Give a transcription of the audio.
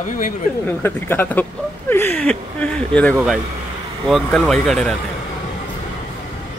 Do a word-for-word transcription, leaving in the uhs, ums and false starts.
अभी वहीं पर बैठे दिखा दो। ये देखो भाई, वो अंकल वहीं खड़े रहते हैं।